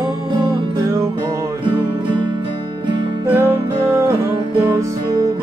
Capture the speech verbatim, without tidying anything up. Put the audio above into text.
Onde eu moro, eu não posso.